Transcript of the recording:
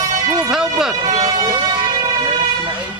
Wolf, helpen!